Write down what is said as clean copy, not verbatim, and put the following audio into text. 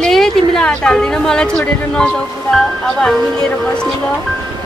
तिमीलाई हात हाल्दिनँ, मलाई छोडेर नजाऊ बुढा। अब हामी मिलेर बस्ने ल।